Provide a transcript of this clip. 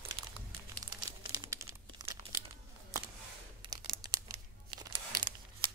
(no speech)